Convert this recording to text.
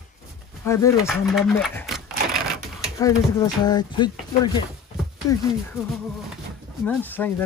はい、ベルは3番目。はい、出てください。はい、どれけ。なんて詐欺だ。